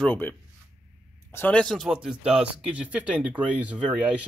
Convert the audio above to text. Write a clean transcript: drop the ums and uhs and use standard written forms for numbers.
Drill bit. So in essence, what this does, it gives you 15 degrees of variation.